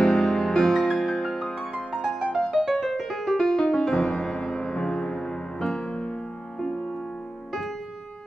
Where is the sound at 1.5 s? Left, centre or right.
Centre.